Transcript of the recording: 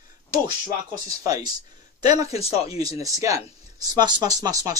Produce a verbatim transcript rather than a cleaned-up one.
Bush right across his face. Then I can start using this again. Smash, smash, smash, smash.